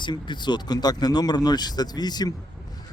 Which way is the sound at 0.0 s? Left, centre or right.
Centre.